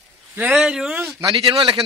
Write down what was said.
Claro. Nani tiene una.